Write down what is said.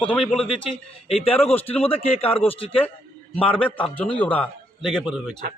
প্রথমেই বলে দিচ্ছি, এই 13 গোষ্ঠীর মধ্যে কে কার গোষ্ঠীকে মারবে তার জন্যই ওরা লেগে পড়ে রয়েছে।